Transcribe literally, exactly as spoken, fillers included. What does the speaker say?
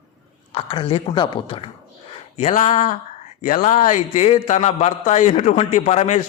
అక్కడ లేకుండా పోతాడు. ఎలా ఎలా అయితే తన భర్త అయినటువంటి పరమేశ్వరుడు.